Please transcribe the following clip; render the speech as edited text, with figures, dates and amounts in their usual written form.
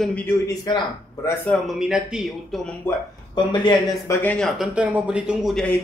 Video ini sekarang berasa meminati untuk membuat pembelian dan sebagainya, tuan-tuan boleh tunggu di akhir.